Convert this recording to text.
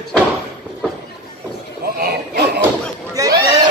Uh-oh, uh-oh.